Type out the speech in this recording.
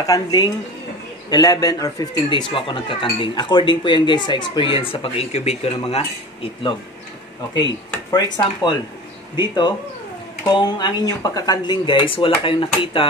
Kandling, 11 or 15 days po ako nagkakandling. According po yan guys sa experience sa pag-incubate ko ng mga itlog. Okay, for example, dito, kung ang inyong pagkakandling guys, wala kayong nakita.